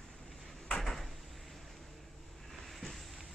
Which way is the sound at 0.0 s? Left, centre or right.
Centre.